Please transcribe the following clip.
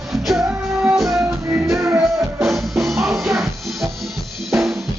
Trouble in the road. Okay.